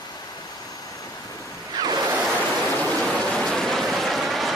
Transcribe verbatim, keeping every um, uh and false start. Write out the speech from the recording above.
(no speech)